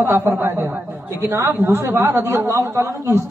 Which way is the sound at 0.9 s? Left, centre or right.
Right.